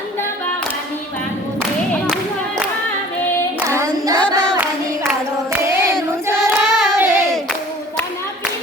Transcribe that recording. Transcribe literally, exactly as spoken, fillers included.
નંદ બાવાની વાલો તેનું ચરાવે. નંદ બાવાની વાલો તેનું ચરાવે. દૂધના.